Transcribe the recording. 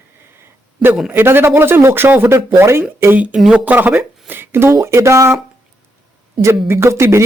দেখুন, এটা যেটা বলেছে লোকসভা ভোটের পরেই এই নিয়োগ করা হবে, কিন্তু এটা যে বিজ্ঞপ্তি বেরিয়ে